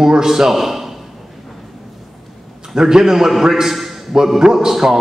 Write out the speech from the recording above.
Yourself. They're given what Brooks calls